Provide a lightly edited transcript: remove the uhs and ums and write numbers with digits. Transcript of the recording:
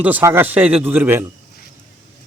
তো শাক আসছে, এই যে দুধের ভ্যান।